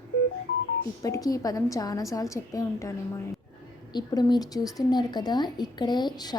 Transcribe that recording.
ఇప్పటికీ ఈ పదం చాలాసార్లు చెప్పే ఉంటానేమో నేను. ఇప్పుడు మీరు చూస్తున్నారు కదా, ఇక్కడే.